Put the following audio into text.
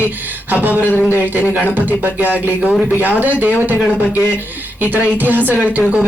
ಹಬ್ಬ ಬರೋದ್ರಿಂದ ಹೇಳ್ತೇನೆ, ಗಣಪತಿ ಬಗ್ಗೆ ಆಗ್ಲಿ, ಗೌರಿ ಬಗ್ಗೆ, ಯಾವುದೇ ದೇವತೆಗಳ ಬಗ್ಗೆ ಈ ತರ ಇತಿಹಾಸಗಳು ತಿಳ್ಕೊಬೇಕು.